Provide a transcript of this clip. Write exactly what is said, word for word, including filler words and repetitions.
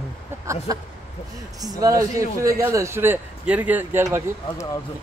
Nasıl? Siz bana şey, şuraya gel de şuraya geri gel, gel bakayım. Az az.